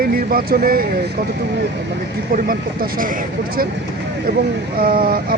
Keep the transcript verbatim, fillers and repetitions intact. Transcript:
এই নির্বাচনে কতটুকু মানে কি পরিমাণ প্রত্যাশা করছেন এবং?